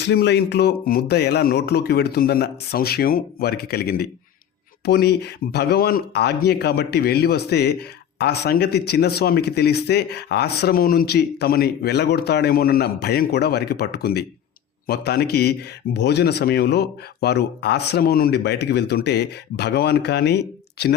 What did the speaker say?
ముస్లింల ఇంట్లో ముద్ద ఎలా నోట్లోకి వెడుతుందన్న సంశయం వారికి కలిగింది. పోనీ భగవాన్ ఆజ్ఞ కాబట్టి వెళ్ళి వస్తే ఆ సంగతి చిన్నస్వామికి తెలిస్తే ఆశ్రమం నుంచి తమని వెళ్ళగొడతాడేమోనన్న భయం కూడా వారికి పట్టుకుంది. మొత్తానికి భోజన సమయంలో వారు ఆశ్రమం నుండి బయటికి వెళ్తుంటే భగవాన్ కానీ చిన్న